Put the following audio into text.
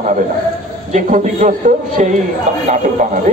বানাবে না, যে ক্ষতিগ্রস্ত সেই নাটক বানাবে।